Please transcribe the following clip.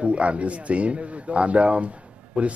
And this team. And with